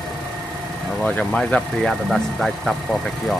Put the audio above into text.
A loja mais ampliada da cidade de Itapipoca aqui, ó.